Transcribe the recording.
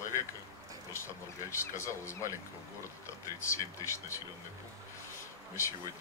Человека, Рустам Нургалиевич сказал, из маленького города, там 37 тысяч населенный пункт, мы сегодня.